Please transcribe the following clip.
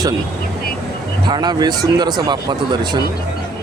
ठाणा waste सुंदर असं बाप्पाचं दर्शन.